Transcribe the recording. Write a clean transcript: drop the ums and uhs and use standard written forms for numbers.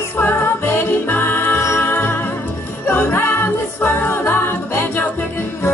This world, baby mine. Going round this world, I'm a banjo picking girl.